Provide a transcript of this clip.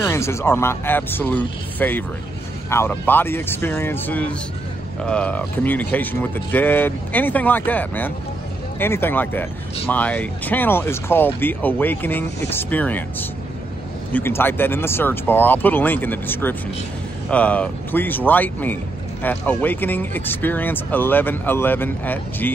Experiences are my absolute favorite. Out-of-body experiences, communication with the dead, anything like that, man. Anything like that. My channel is called The Awakening Experience. You can type that in the search bar. I'll put a link in the description. Please write me at awakeningexperience1111 at